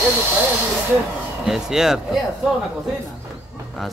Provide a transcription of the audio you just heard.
Eso para ella es cierto. Es cierto. Ella sola en la cocina.